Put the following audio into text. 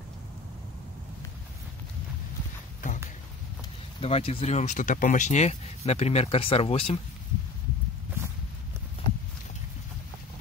Так, давайте взорвем что-то помощнее, например, Корсар 8.